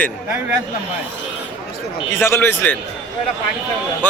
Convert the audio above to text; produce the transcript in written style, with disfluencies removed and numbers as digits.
আমি বেচলাম ভাই। কি ছাগল বেচলেন? এটা পাটি ছাগল।